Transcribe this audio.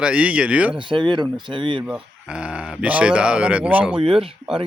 İyi geliyor. Arı seviyor onu, seviyor bak. Ha, bir şey daha öğrenmiş olduk. Kovan koyuyor. Arı.